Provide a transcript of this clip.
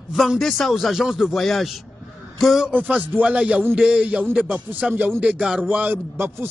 Vendez ça aux agences de voyage. Que on fasse Douala, Yaoundé, Yaoundé Bafoussam, Yaoundé Garoua, Bafoussam.